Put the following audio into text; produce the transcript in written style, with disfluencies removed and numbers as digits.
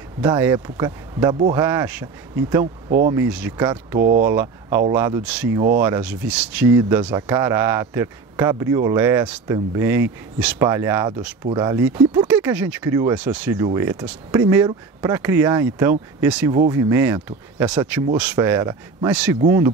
Da época da borracha. Então, homens de cartola, ao lado de senhoras vestidas a caráter, cabriolés também espalhados por ali. E por que que a gente criou essas silhuetas? Primeiro, para criar então esse envolvimento, essa atmosfera. Mas segundo,